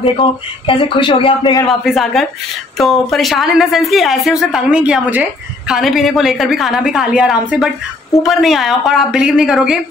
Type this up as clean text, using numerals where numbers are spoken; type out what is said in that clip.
देखो कैसे खुश हो गया अपने घर वापस आकर। तो परेशान in the sense कि ऐसे उसने तंग नहीं किया मुझे, खाने पीने को लेकर भी, खाना भी खा लिया आराम से, बट ऊपर नहीं आया। और आप बिलीव नहीं करोगे।